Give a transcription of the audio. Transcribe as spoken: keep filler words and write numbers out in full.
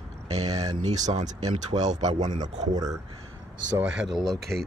and Nissan's M twelve by one and a quarter. So I had to locate